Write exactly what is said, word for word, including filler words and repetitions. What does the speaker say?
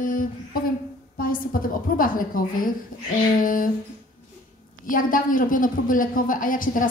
Powiem Państwu potem o próbach lekowych. Jak dawniej robiono próby lekowe, a jak się teraz